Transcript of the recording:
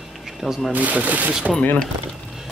Acho que tem umas marmitas aqui pra eles comer, né?